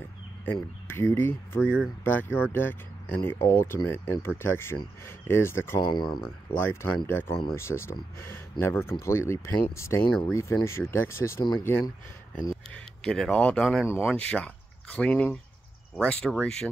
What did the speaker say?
In beauty for your backyard deck, and the ultimate in protection is the KongArmor Lifetime Deck Armor System. Never completely paint, stain, or refinish your deck system again, and get it all done in one shot. Cleaning, restoration.